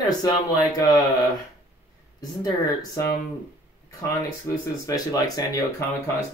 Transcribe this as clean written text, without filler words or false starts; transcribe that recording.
There's some like, isn't there some con exclusives, especially like San Diego Comic-Con?